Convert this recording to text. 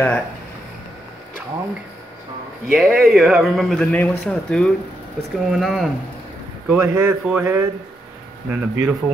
Got Tong? Yeah, I remember the name. What's up, dude? What's going on? Go ahead, forehead. And then the beautiful